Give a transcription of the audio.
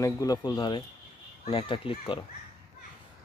অনেকগুলো ফুল ধরে, এখানে একটা ক্লিক করো।